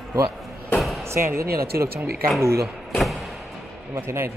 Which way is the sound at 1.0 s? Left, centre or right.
Right.